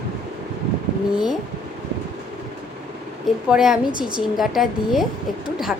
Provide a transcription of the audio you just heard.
নিয়ে এরপরে আমি চিচিঙ্গাটা দিয়ে একটু ঢাকা।